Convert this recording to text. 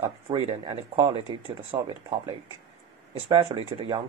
Of freedom and equality to the Soviet public, especially to the young.